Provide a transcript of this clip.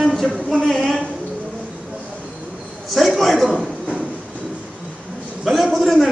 అని చెప్పుకునే సైకో ఇతను. భలే కుదిరిందండి.